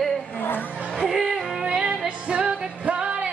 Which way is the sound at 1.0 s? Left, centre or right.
Centre.